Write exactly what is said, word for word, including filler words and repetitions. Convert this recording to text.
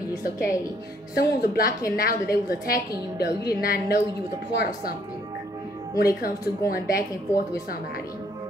Okay? Someone was blocking out that they was attacking you, though. You did not know you was a part of something when it comes to going back and forth with somebody.